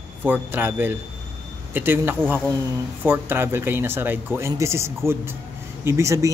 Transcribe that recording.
Fork travel. Ito yung nakuha kong fork travel kanina sa ride ko and this is good. Ibig sabihin